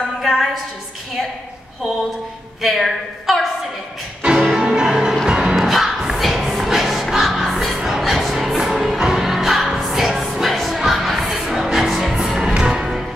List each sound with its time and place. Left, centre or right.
0.2 s a sound: centre
2.6 s a woman's voice: centre
4.6 s music: centre
5.6 s music: centre